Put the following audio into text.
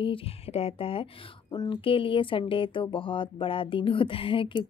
रहता है, उनके लिए संडे तो बहुत बड़ा दिन होता है, क्योंकि।